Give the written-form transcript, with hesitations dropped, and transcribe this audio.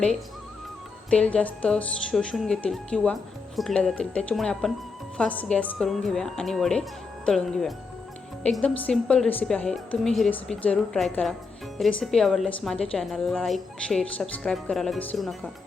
वडे तेल जास्त शोषून घेतील किंवा फुटल्या जातील, त्याच्यामुळे आपण फास्ट गॅस करून घेऊया आणि वडे तळून घेऊया. एकदम सिम्पल रेसिपी आहे, तुम्ही ही रेसिपी जरूर ट्राय करा. रेसिपी आवडल्यास माझ्या चॅनलला like, share, subscribe करायला विसरू नका.